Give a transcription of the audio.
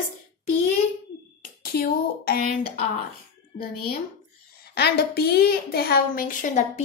P, Q and R, the name. And the P, they have mentioned that P.